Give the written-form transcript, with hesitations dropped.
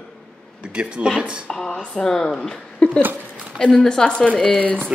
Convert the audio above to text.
The gift limit. That's awesome. And then this last one is